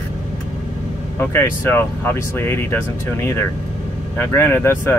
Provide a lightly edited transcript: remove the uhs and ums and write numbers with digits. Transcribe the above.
Okay, so obviously 80 doesn't tune either. Now granted, that's a